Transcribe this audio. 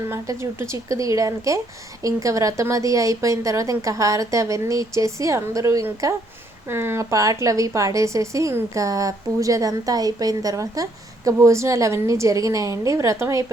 అనమాట జుట్టు చిక్కు తీయడానికే. ఇంకా వ్రతం అది అయిపోయిన తర్వాత ఇంకా హారతి అవన్నీ ఇచ్చేసి అందరూ ఇంకా పాటలు అవి పాడేసేసి ఇంకా పూజ అదంతా అయిపోయిన తర్వాత ఇంకా భోజనాలు అవన్నీ జరిగినాయండి. వ్రతం అయిపోయిన.